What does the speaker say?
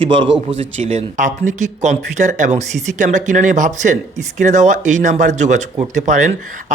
বর্গ উপস্থিত ছিলেন। আপনি কি কম্পিউটার এবং সিসি ক্যামেরা কিনা নিয়ে ভাবছেন? স্ক্রিনে দেওয়া এই নাম্বার যোগাযোগ করতে পারেন।